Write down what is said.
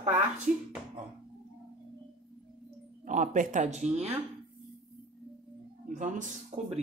Parte, ó. Dá uma apertadinha. E vamos cobrir.